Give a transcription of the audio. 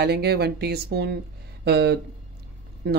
डालेंगे 1 टीस्पून।